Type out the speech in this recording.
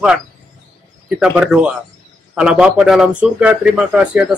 Tuhan. Kita berdoa. Allah Bapa dalam surga, terima kasih atas